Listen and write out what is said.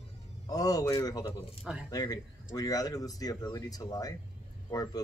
Oh, wait, wait, hold up, hold up. Okay. Let me read it. Would you rather lose the ability to lie or